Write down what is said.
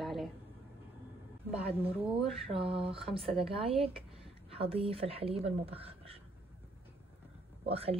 عليه. بعد مرور 5 دقايق حضيف الحليب المبخر وأخليه.